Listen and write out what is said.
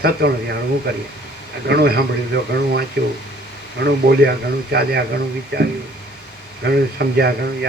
થતો નથી. હારું, શું કરીએ? ઘણું સાંભળ્યું, ઘણું વાંચ્યું, ઘણું બોલ્યા, ઘણું ચાલ્યા, ઘણું વિચાર્યું, ઘણું સમજ્યા, ઘણું.